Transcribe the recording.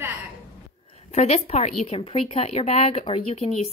For this part, you can pre-cut your bag or you can use